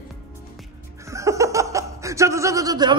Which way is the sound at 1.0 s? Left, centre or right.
Centre.